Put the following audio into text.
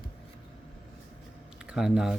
Kànà.